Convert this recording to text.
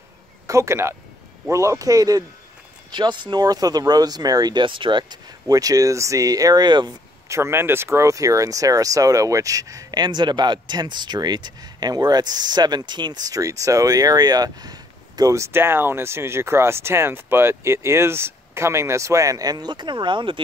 Coconut. We're located just north of the Rosemary District, which is the area of tremendous growth here in Sarasota, which ends at about 10th Street, and we're at 17th Street. So the area goes down as soon as you cross 10th, but it is coming this way. And looking around at